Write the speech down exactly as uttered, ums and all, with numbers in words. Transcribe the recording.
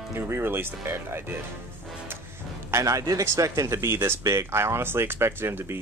New re-release that Bandai did. And I didn't expect him to be this big. I honestly expected him to be